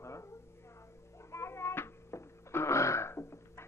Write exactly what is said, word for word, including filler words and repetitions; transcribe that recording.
Huh?